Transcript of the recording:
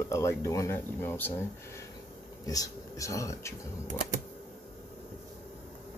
I like doing that, you know what I'm saying? It's hard, you feel me?